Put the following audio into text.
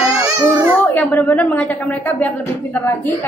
Guru yang benar-benar mengajarkan mereka biar lebih pintar lagi.